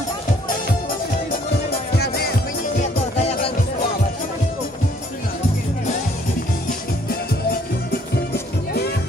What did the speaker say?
Скажи, мені некогда, я танцювала.